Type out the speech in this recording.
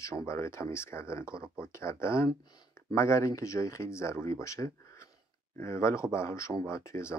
شما برای تمیز کردن کار رو پاک کردن، مگر اینکه جایی خیلی ضروری باشه. ولی خب به هر حال شما باید توی.